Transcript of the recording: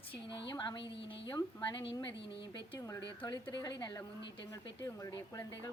மகிழ்ச்சியினையும் அமைதியினையும் மன நிம்மதியினையும் பெற்று உங்களுடைய தொழில்துறைகளில் நல்ல முன்னேற்றங்கள் பெற்று உங்களுடைய குழந்தைகள்.